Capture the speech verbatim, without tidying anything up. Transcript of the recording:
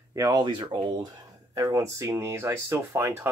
Yeah, all these are old. Everyone's seen these. I still find tons.